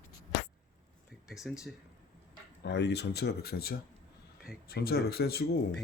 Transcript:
100cm. 아, 이게 전체가 100cm야? 100, 전체가 100cm고.